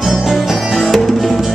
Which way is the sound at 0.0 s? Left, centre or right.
Centre.